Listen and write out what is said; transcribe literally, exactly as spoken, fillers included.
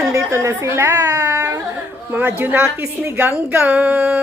Nandito na sila. Mga Junakis ni Ganggang.